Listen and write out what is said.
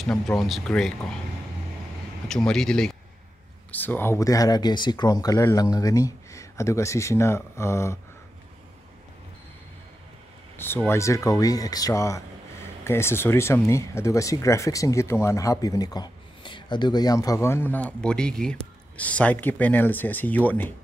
Bronze grey ꯀꯣ, ꯃꯆꯨ ꯃꯔꯤꯗꯤ ꯂꯩ। ꯁꯣ ꯍꯧꯕꯗꯩ ꯍꯥꯏꯔꯛꯑꯒꯦ, ꯁꯤ ꯀ꯭ꯔꯣꯝ ꯀꯂꯔ ꯂꯪꯉꯒꯅꯤ। ꯑꯗꯨꯒ ꯁꯤꯁꯤꯅ ꯁꯣ ꯋꯥꯏꯖꯔ ꯀꯧꯏ, ꯑꯦꯛꯁꯇ꯭ꯔꯥ ꯑꯦꯁꯦꯁꯣꯔꯤꯁ ꯑꯃꯅꯤ। ꯑꯗꯨꯒ ꯁꯤ ꯒ꯭ꯔꯥꯐꯤꯛꯁꯤꯡꯁꯤ ꯇꯣꯉꯥꯟꯅ ꯍꯥꯞꯄꯤꯕꯅꯤꯀꯣ। ꯑꯗꯨꯒ ꯌꯥꯝ ꯐꯕ ꯑꯃꯅ ꯕꯣꯗꯤꯒꯤ ꯁꯥꯏꯠꯀꯤ ꯄꯦꯅꯦꯜꯁꯦ ꯑꯁꯤ ꯌꯣꯠꯅꯤ।